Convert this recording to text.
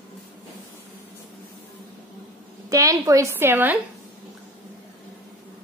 10.7.